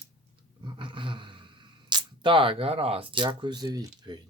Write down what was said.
Так, гаразд, дякую за відповідь.